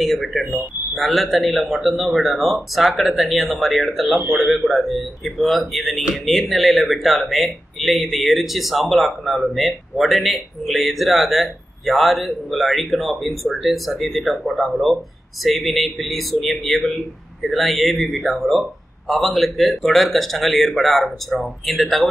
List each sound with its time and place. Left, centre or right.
0.0 s speech: centre